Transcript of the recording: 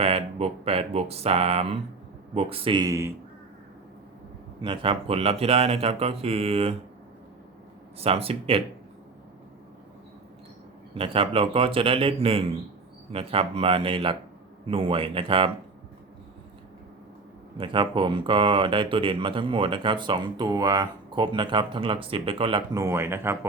8บวก8บวก3บวก4นะครับผลลัพธ์ที่ได้นะครับก็คือ 31นะครับเราก็จะได้เลข1นะครับมาในหลักหน่วยนะครับ ผมก็ได้ตัวเด่นมาทั้งหมดนะครับ2ตัวครบนะครับทั้งหลัก10และก็หลักหน่วยนะครับ